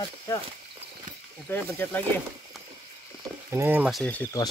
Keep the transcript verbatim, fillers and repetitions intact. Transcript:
Ya, itu yang pencet lagi. Ini masih situasi.